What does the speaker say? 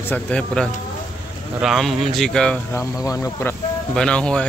सकते हैं पूरा राम जी का, राम भगवान का पूरा बना हुआ है।